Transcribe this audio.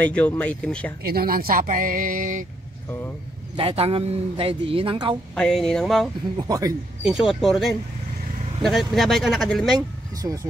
Medyo maitim siya. Inunan sapay. Oo. Dahil tangam dahil di inang kaw. Ay, ninang mo. Insuot po din. Binabay ka nakadilmeng. Isusu.